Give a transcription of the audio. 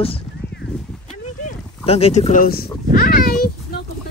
Don't get too close. Hi.